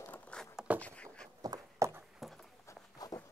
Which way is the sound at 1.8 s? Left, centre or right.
Right.